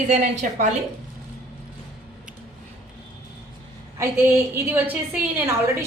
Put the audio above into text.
Design అని చెప్పాలి. అయితే ఇది వచ్చేసి నేను ఆల్రెడీ